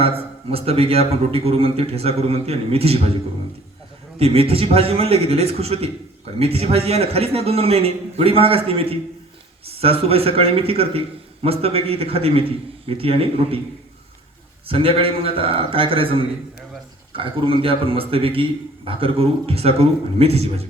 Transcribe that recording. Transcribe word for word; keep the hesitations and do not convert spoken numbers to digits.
आज मस्तपैकी आपण रोटी करू म्हणते, ठेसा करू म्हणते आणि मेथीची भाजी करू म्हणते. ती मेथीची भाजी म्हणले की ते लईच खुश होते, कारण मेथीची भाजी आहे ना, खालीच नाही दोन दोन महिने, एवढी महाग असते मेथी. सासूबाई सकाळी मेथी करते, मस्तपैकी ते खाते मेथी, मेथी आणि रोटी. संध्याकाळी मग आता काय करायचं म्हणजे, काय करू म्हणते आपण, मस्तपैकी भाकर करू, ठेसा करू आणि मेथीची भाजी.